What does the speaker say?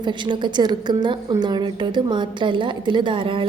ഇൻഫെക്ഷനൊക്കെ ചെറുക്കുന്ന ഒന്നാണ് കേട്ടോ ഇത്. മാത്രമല്ല ഇതിൽ ധാരാളം